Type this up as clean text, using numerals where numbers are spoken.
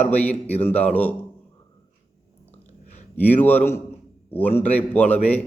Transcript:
பார்வையில் இருந்தாலோ இருவரும் ஒன்றைப் போலவே.